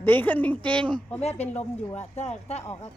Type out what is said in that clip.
ดีขึ้นจริง เพราะแม่เป็นลมอยู่อะถ้าออก